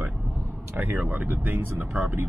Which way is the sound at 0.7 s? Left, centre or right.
Right.